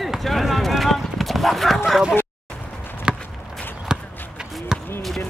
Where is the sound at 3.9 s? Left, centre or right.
Centre.